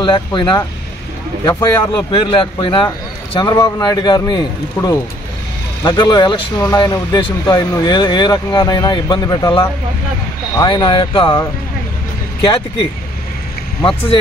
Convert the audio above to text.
లేకపోయినా, ఎఫ్ఐఆర్లో పేరు లేకపోయినా చంద్రబాబు నాయుడు గారిని ఇప్పుడు దగ్గరలో ఎలక్షన్లు ఉన్నాయనే ఉద్దేశంతో ఆయన్ను ఏ రకంగానైనా ఇబ్బంది పెట్టాలా, ఆయన యొక్క ఖ్యాతికి మచ్చ.